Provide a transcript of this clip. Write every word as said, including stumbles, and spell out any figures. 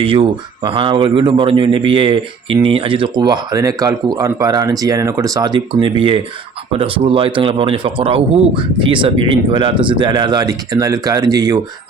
ചെയ്യൂ. മഹാനവറുകൾ വീണ്ടും പറഞ്ഞു, നബിയെ, ഇന്നി അജിദ് ഖുവ, അതിനേക്കാൾ ഖുർആൻ പാരായണം ചെയ്യാൻ എന്നെക്കൊണ്ട് സാധിക്കും നബിയെ. അപ്പോൾ റസൂലുള്ളാഹി തങ്ങൾ പറഞ്ഞു, ഫഖറഉഹു ഫീ സബ്ഇൻ വലാ തസിദ് അലാ ദാലിക്, എന്നാൽ ഒരു കാര്യം ചെയ്യൂ.